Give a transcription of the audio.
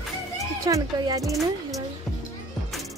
छान कळी आली ना, हे बघा.